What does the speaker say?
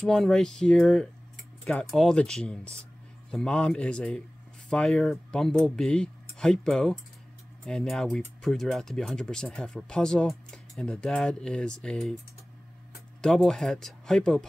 One right here got all the genes. The mom is a fire bumblebee hypo, and now we proved her out to be 100% het for puzzle. And the dad is a double het hypo.